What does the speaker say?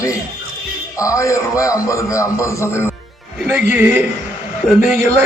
1000 ரூபாய் 50%. இன்னைக்கு நீங்க எல்லாம்.